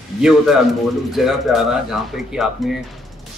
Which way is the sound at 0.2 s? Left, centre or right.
Centre.